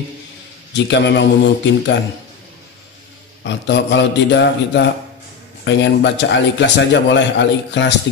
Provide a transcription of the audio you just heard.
Jika memang memungkinkan. Atau kalau tidak, kita pengen baca Al-Ikhlas saja boleh, Al-Ikhlas.